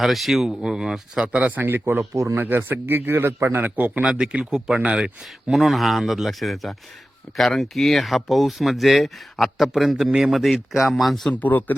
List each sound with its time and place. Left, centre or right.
0.0 s speech: centre
1.2 s speech: right
1.6 s a man's voice: right
4.0 s speech: centre
5.5 s speech: centre
10.1 s speech: centre
10.3 s speech: centre
11.3 s speech: left